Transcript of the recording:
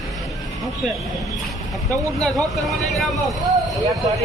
14 ને 76 માં.